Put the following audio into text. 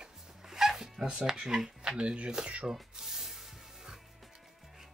That's actually legit sure.